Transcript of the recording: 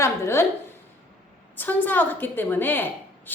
사람들은 천사와 같기 때문에.